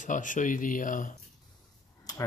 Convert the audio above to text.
I'll show you the. All